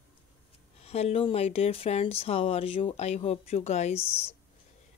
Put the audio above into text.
Hello my dear friends, how are you? I hope you guys